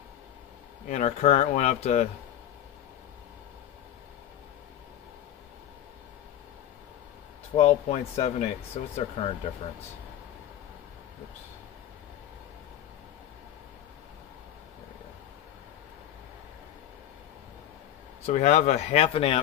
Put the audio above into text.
And our current went up to 12.78. So what's our current difference? Oops. There we go. So we have a half an amp.